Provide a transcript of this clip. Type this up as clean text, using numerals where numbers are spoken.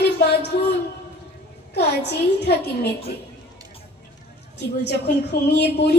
বাঁধন কাজেই থাকি মেতে। কেবল যখন ঘুমিয়ে পড়ি।